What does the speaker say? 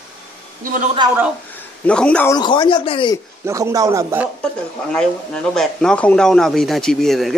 Nhưng mà nó có đau đâu. Nó không đau, nó khó nhất đây thì nó không đau là nó, tất cả khoảng này là nó bẹt. Nó không đau là vì là chị bị.